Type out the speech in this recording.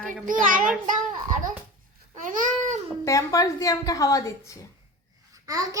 আগামীকাল আবার প্যাম্পার্স দিয়ে আমাকে হাওয়া দিচ্ছে। আমাকে।